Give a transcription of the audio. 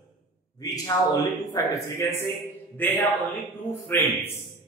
Which have only two factors. We can say they have only two friends.